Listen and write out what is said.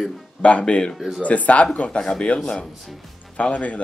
Barbeiro. Exato. Você sabe cortar cabelo, Léo? Sim, sim. Fala a verdade.